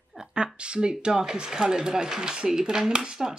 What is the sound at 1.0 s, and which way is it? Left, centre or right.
Speech, centre.